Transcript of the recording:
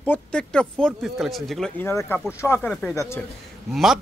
প্রত্যেকটা 4 piece collection যেগুলো ইনারের কাপড় সহকারে পেয়ে যাচ্ছেন।